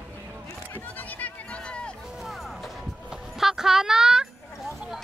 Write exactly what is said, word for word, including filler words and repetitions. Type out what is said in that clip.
다 가나?